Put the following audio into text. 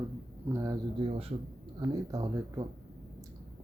যদি ওষুধ আনি তাহলে একটু।